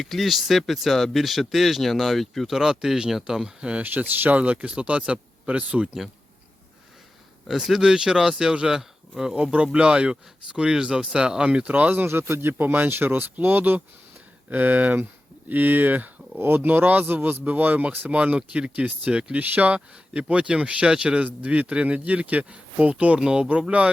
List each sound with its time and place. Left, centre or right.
0.0 s speech: centre
2.5 s speech: centre
3.8 s speech: right
4.4 s speech: right
7.4 s speech: centre
8.8 s a sound: centre
9.3 s speech: right
11.7 s speech: right
12.0 s speech: right
18.3 s speech: right
19.7 s speech: right
21.2 s speech: right
23.2 s speech: right